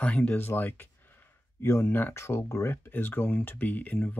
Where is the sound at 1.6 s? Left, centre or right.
Left.